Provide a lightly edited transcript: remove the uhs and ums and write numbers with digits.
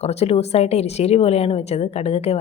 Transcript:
കുറച്ച് ലൂസായിട്ട് എരിശ്ശേരി പോലെയാണ് വെച്ചത്. കടുകൊക്കെ.